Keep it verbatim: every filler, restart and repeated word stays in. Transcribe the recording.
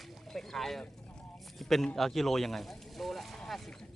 ไปขายครับ เป็นเอ่อกิโลยังไง โลละห้าสิบ